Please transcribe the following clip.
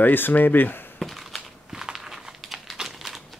Dice, maybe?